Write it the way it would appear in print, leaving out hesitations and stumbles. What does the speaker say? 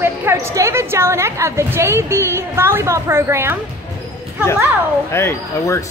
With Coach David Jelinek of the JV volleyball program. Hello. Yes. Hey, we're excited.